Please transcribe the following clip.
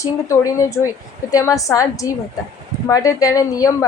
છીંગ તોડીને જોઈ તો તેમાં સાત જીવ હતા. માટે તેણે નિયમ.